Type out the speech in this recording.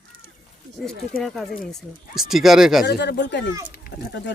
স্টিকারের কাজে গিয়েছিল। স্টিকারের কাজে।